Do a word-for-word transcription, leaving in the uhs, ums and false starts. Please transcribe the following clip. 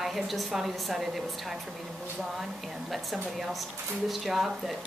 I had just finally decided it was time for me to move on and let somebody else do this job that.